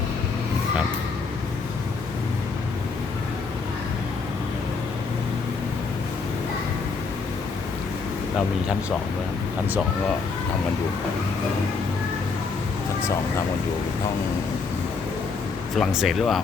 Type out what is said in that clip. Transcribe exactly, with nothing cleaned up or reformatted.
ครับ เรามีชั้นสองด้วยครับชั้นสองก็ทำกันอยู่ ชั้นสองทำกันอยู่ห้อง ฝรั่งเศสหรือเปล่า